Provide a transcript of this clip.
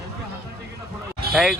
हे.